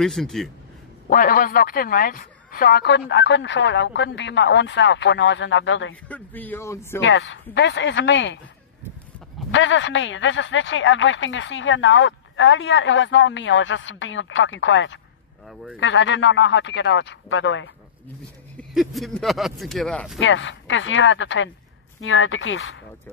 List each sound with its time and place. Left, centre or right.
0.0 s speech: centre
1.0 s speech: left
6.0 s speech: centre
7.0 s speech: left
9.5 s speech: left
18.6 s speech: centre
20.2 s speech: left